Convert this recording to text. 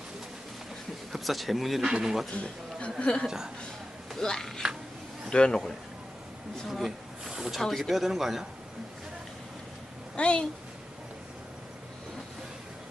흡사 재문이를 보는 것 같은데. 자, どうやんのこれ。 이게 이거 작대기 빼야 되는 거 아니야? はい。